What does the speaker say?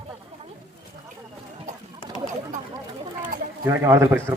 இது வரைக்கும் ஆறுதல் பரிசு.